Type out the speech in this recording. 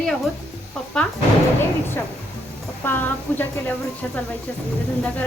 आहोत. पप्पा गेले रिक्षावर. पप्पा पूजा केल्यावर रिक्षा चालवायची असते, म्हणजे धंदा.